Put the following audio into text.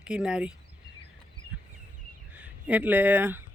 કિનારી. એટલે.